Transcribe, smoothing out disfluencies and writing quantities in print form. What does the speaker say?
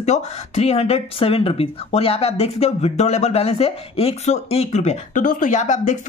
सकते हो 307 रुपीज और यहाँ पे आप देख सकते हो विड्रॉलेबल बैलेंस है 101 रुपये। तो दोस्तों यहाँ पे आप देख सकते